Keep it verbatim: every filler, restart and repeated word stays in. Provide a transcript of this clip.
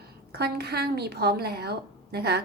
ค่อนข้างมีพร้อมแล้วนะคะ